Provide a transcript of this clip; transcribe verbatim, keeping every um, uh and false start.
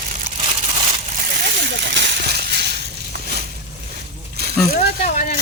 อืม